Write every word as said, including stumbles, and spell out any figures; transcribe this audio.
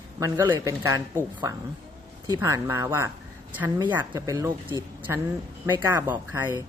มันก็เลยเป็นการปลูกฝังที่ผ่านมาว่า ฉันไม่อยากจะเป็นโรคจิต ฉันไม่กล้าบอกใคร